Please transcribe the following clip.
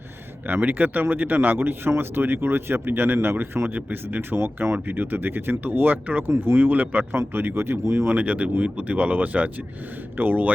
আমেরিকাতে আমরা যেটা নাগরিক সমাজ তৈরি করেছি, আপনি জানেন নাগরিক সমাজের প্রেসিডেন্ট সোমককে আমার ভিডিওতে দেখেছেন। তো ও একটা রকম ভূমি বলে প্ল্যাটফর্ম তৈরি করেছে। ভূমি মানে যাদের ভূমির প্রতি ভালোবাসা আছে, এটা ওর।